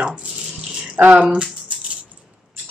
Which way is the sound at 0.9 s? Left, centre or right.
Right.